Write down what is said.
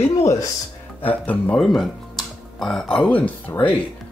Winless at the moment, 0-3.